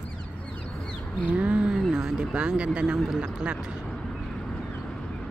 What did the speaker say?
Ayan, o, diba? Ang ganda ng bulaklak.